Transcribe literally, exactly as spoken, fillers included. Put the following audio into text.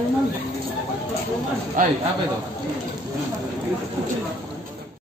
Ay, apa itu?